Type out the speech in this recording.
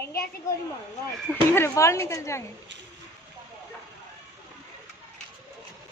ऐसी गोली मारूंगा आज। मेरे बाल निकल जाएंगे।